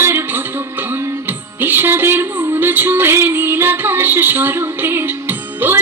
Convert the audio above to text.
আর কতক্ষণ? বিষাদের মন ছুঁয়ে নীল আকাশ শরতের।